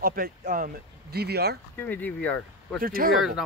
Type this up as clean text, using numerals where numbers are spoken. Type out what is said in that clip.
Up at DVR. Give me DVR. What's DVR's They're terrible.